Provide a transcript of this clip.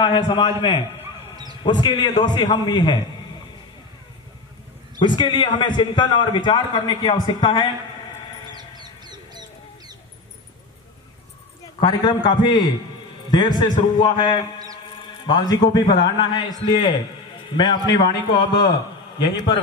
है समाज में, उसके लिए दोषी हम ही हैं। उसके लिए हमें चिंतन और विचार करने की आवश्यकता है। कार्यक्रम काफी देर से शुरू हुआ है, बाबूजी को भी पधारना है, इसलिए मैं अपनी वाणी को अब यहीं पर।